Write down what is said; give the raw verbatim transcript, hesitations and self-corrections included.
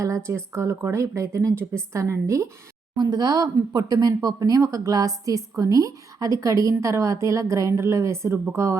ఎలా చేసుకోవాలో కూడా ఇప్పుడైతే నేను చూపిస్తానండి. ముందుగా పొట్టు మినపప్పుని ఒక గ్లాస్ తీసుకొని అది కడిగిన తర్వాత ఇలా గ్రైండర్లో వేసి రుబ్బుకోవాలి.